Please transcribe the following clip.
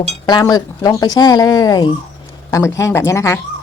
ปลาหมึกลงไปแช่เลย ปลาหมึกแห้งแบบนี้นะคะ